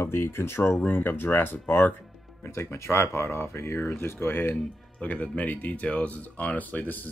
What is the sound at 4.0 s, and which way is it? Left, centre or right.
Speech, left.